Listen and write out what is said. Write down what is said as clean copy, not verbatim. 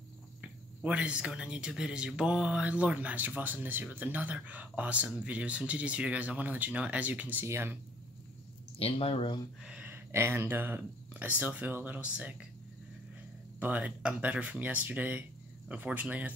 What is going on YouTube? It is your boy, Lord Master of Awesomeness here with another awesome video. So in today's video, guys, I want to let you know, as you can see, I'm in my room, and I still feel a little sick, but I'm better from yesterday. Unfortunately, I